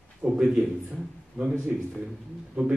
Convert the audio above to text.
Obbedienza non esiste.